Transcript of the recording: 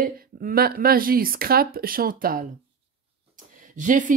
Magie Scrap Chantal. J'ai fini.